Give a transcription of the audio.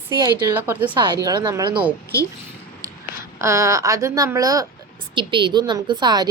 ആയിട്ടുള്ള കുറച്ച് സാരികൾ നമ്മൾ നോക്കി. അത് നമ്മൾ സ്കിപ്പ് ചെയ്തു. നമുക്ക് സാരി.